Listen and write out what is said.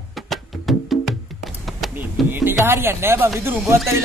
මේ ටික හරියන්නේ නෑ බං විදුරු උඹවත් ඇවිල්ලා.